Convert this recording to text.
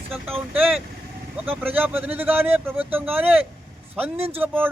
తీసుకెళ్తా ఉంటే ఒక ప్రజాప్రతినిధి కానీ ప్రభుత్వం కానీ స్పందించకపోవడం.